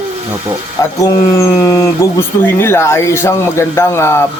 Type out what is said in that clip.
Opo. At kung gugustuhin nila ay isang magandang